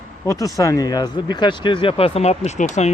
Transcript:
30 saniye yazdı. Birkaç kez yaparsam 60, 90.